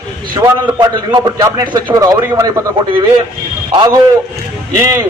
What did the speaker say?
ಶಿವಾನಂದ ಪಾಟೀಲ್ ಇನ್ನೊಬ್ಬರು ಕ್ಯಾಬಿನೆಟ್ ಸಚಿವರು, ಅವರಿಗೆ ಮನವಿ ಪತ್ರ ಕೊಟ್ಟಿದ್ದೀವಿ. ಹಾಗೂ ಈ